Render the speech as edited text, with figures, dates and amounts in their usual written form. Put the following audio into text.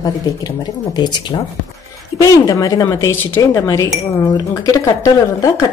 சப்பாத்தி தேய்க்கிற மாதிரி நம்ம தேய்ச்சிக்கலாம். இப்போ இந்த மாதிரி நம்ம தேய்ச்சிட்டு இந்த மாதிரி உங்ககிட்ட கட்டர் இருந்தால்.